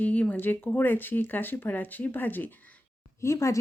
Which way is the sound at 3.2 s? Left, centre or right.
Left.